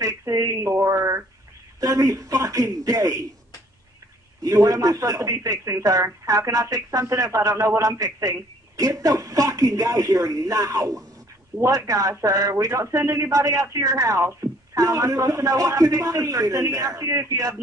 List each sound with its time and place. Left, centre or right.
0.0 s a sound: right
1.8 s a man's voice: right
4.4 s a man's voice: right